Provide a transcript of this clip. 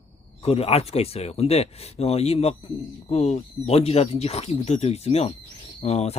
그거를 알 수가 있어요. 근데 이 막 그 먼지라든지 흙이 묻어져 있으면.